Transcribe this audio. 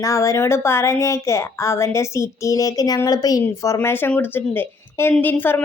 അവനോട് പറഞ്ഞേക്ക്, അവന്റെ സിറ്റിയിലേക്ക് ഞങ്ങളിപ്പോൾ ഇൻഫർമേഷൻ കൊടുത്തിട്ടുണ്ട്. എന്ത് ഇൻഫർമേഷൻ?